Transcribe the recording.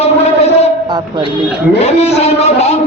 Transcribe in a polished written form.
কোনে পাইছে? মেডিচাইনৰ দাম।